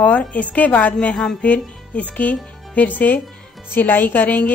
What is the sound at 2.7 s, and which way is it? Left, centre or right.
Speech, left.